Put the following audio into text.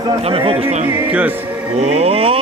Κάμε focus, πάμε. Ποιος;